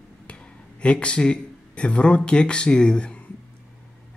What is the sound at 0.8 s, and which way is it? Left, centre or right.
Speech, centre.